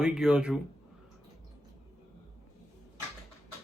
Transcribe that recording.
આવી ગયો છું.